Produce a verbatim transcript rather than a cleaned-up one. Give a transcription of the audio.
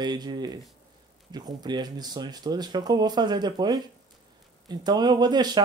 Aí de, de cumprir as missões todas, que é o que eu vou fazer depois. Então eu vou deixar.